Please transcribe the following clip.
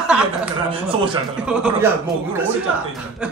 いや、だからそうじゃん。だからいや、もう昔は。